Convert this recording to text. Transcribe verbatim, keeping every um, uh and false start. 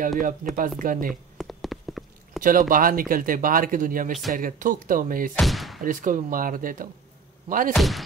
अभी अपने पास गन है। चलो बाहर निकलते हैं, बाहर की दुनिया में सैर कर। थूकता हूँ मैं इसे और इसको भी मार देता हूँ। मार इसे।